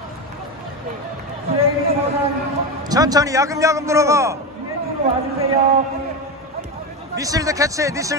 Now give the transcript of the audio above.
천천히 야금야금 들어가. 와주세요. Knee shield 캐치, knee shield.